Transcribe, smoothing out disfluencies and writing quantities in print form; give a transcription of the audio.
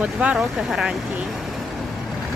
2 роки гарантії.